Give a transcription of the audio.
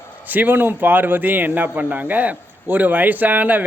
சிவனும் பார்வதியும் என்ன பண்ணாங்க, ஒரு வயசான